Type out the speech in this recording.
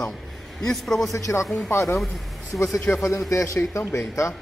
Isso para você tirar como um parâmetro se você estiver fazendo teste aí também, tá?